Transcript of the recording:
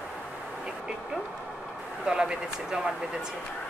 একটু একটু দলা বেঁধেছে, জমাট বেঁধেছে।